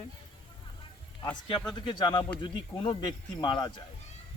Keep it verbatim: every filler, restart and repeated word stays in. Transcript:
আজকে আপনাদেরকে জানাবো, যদি কোনো ব্যক্তি মারা যায়।